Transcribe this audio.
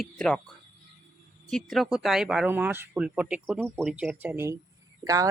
চিত্রকও তাই 12 মাস ফুল ফোটে, কোনো পরিচর্যা নেই। গাছ।